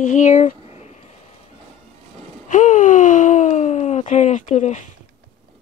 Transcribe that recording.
Here. Okay, let's do this.